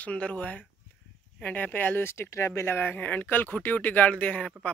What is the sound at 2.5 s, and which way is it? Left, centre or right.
Speech, left.